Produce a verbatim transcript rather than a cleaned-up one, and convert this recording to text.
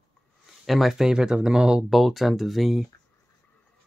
And my favorite of them all, Boltund V.